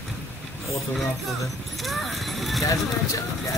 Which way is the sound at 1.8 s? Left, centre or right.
Centre.